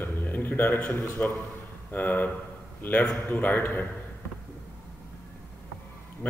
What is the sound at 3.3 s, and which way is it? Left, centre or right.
Speech, left.